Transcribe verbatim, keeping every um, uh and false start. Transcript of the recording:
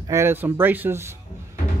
Added some braces.